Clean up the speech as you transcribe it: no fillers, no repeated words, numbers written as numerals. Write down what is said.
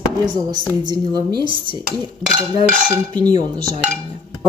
Порезала, соединила вместе и добавляю шампиньоны жареные.